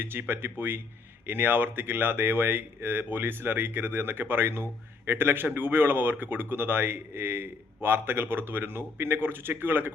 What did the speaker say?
ചേച്ചി പറ്റിപ്പോയി, ഇനി ആവർത്തിക്കില്ല, ദയവായി പോലീസിൽ അറിയിക്കരുത് എന്നൊക്കെ പറയുന്നു. 8 ലക്ഷം രൂപയോളം അവർക്ക് കൊടുക്കുന്നതായി വാർത്തകൾ പുറത്തു വരുന്നു. പിന്നെ കുറച്ച് ചെക്കുകളൊക്കെ.